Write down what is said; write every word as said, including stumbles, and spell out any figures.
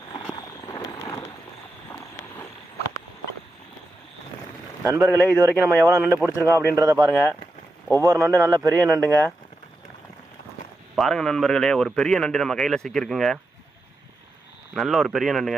நண்பர்களே, இது வரைக்கும் நம்ம எவ்வளோ நண்டு பிடிச்சிருக்கோம் அப்படின்றத பாருங்கள். ஒவ்வொரு நண்டு நல்ல பெரிய நண்டுங்க. பாருங்கள் நண்பர்களே, ஒரு பெரிய நண்டு நம்ம கையில் சிக்கியிருக்குங்க. நல்ல ஒரு பெரிய நண்டுங்க.